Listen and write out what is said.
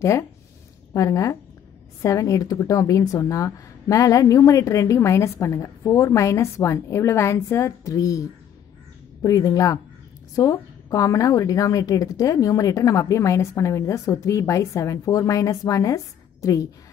பாருங்கள், 7 எடுத்துக்கிட்டோம் அப்படின்னு சொன்னால் மேலே நியூமரேட்டர் ரெண்டையும் மைனஸ் பண்ணுங்கள். 4 மைனஸ் 1 எவ்வளோ ஆன்சர்? 3. புரியுதுங்களா? ஸோ காமனாக ஒரு டினாமினேட்டர் எடுத்துகிட்டு நியூமரேட்டர் நம்ம அப்படியே மைனஸ் பண்ண வேண்டியது. So 3 by 7, 4 minus 1 is 3.